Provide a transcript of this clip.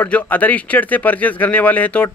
और जो other state से परचेज करने वाले हैं तो।